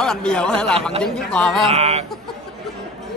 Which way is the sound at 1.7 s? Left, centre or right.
Centre.